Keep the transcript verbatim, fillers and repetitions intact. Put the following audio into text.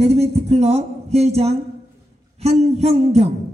배드민턴 클럽 회장 한현경.